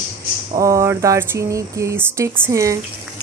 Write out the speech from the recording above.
और दालचीनी की स्टिक्स हैं।